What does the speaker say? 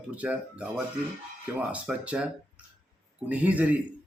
नागपूरच्या गावातील किंवा आसपासच्या कुणीही जरी.